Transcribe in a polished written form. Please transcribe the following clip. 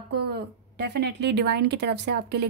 आपको definitely divine की तरफ से आपके लिए।